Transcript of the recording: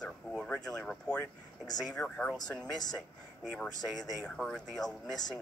Who originally reported Xavior Harrelson missing. Neighbors say they heard the missing